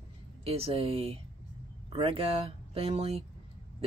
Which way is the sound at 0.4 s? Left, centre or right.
Right.